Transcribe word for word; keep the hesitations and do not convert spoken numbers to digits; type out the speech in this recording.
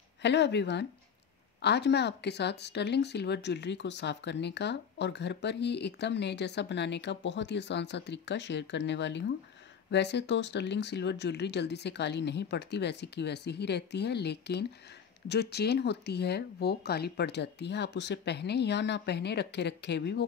Hello everyone, आज मैं आपके साथ sterling silver jewellery को साफ़ करने का और घर पर ही एकदम नए जैसा बनाने का बहुत ही आसान सा तरीका शेयर करने वाली हूँ। वैसे तो sterling silver jewellery जल्दी से काली नहीं पड़ती, वैसी की वैसी ही रहती है, लेकिन जो चेन होती है वो काली पड़ जाती है। आप उसे पहने या ना पहने, रखे रखे भी वो।